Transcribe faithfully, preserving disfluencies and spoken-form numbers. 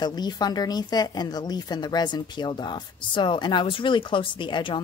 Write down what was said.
the leaf underneath it, and the leaf and the resin peeled off. So, and I was really close to the edge on